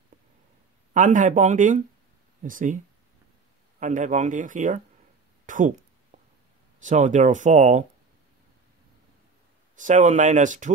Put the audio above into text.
Antibonding, you see, antibonding here, 2. So therefore, 7 minus 2